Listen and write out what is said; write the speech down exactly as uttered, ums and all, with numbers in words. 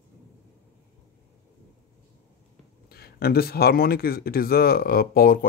And this harmonic is, it is a, a power coil.